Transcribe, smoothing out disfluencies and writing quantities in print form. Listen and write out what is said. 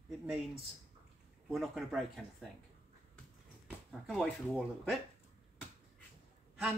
It means we're not going to break anything. Now come away from the wall a little bit. Hand